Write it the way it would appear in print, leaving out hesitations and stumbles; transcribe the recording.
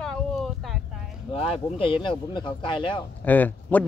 โอ้ ตาย ตาย ว้าย ผมจะเห็นแล้ว ผมไม่เข้าใกล้แล้ว เออ มด